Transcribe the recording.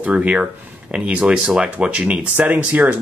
Through here and easily select what you need. Settings here as